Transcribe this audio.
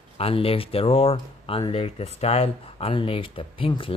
Unleash the roar, unleash the style, unleash the pink.